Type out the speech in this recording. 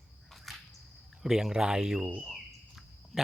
เรียงรายอยู่